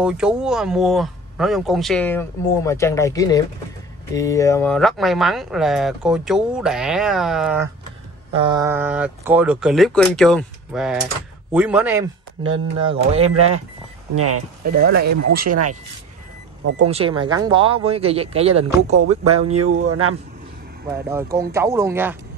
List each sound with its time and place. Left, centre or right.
0.0 s speech: centre
8.3 s speech: centre
12.8 s speech: centre
14.1 s speech: right
16.6 s speech: right
16.9 s speech: centre
20.8 s speech: centre